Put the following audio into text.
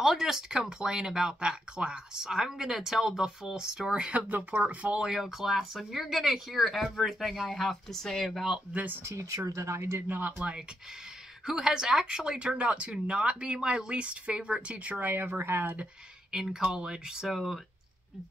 I'll just complain about that class. I'm going to tell the full story of the portfolio class, and you're going to hear everything I have to say about this teacher that I did not like, who has actually turned out to not be my least favorite teacher I ever had in college. So